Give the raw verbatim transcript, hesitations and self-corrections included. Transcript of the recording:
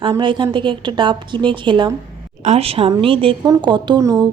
আমরা এখান থেকে একটা ডাব কিনে খেলাম। আর সামনেই দেখুন কত নৌকা।